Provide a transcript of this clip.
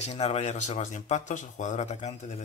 Asignar varias reservas de impactos, el jugador atacante debe